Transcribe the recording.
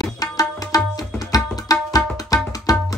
(no speech)